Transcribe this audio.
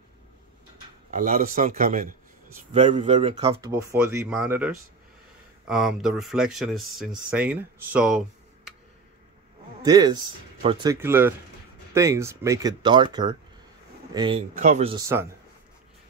A lot of sun come in. It's very, very uncomfortable for the monitors. The reflection is insane. So this particular things make it darker and covers the sun.